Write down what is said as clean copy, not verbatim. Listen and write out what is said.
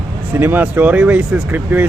Cinema story wise, script wise.